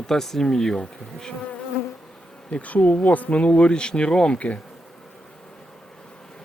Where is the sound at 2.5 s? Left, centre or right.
Left.